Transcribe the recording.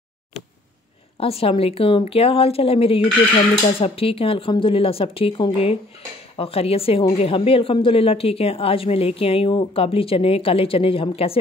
अस्सलाम वालेकुम, क्या हाल चाल है मेरे यूट्यूब फैमिली का? सब ठीक हैं? अल्हम्दुलिल्लाह सब ठीक होंगे और खैरियत से होंगे। हम भी अल्हम्दुलिल्लाह ठीक हैं। आज मैं लेके आई हूँ काबुली चने, काले चने हम कैसे।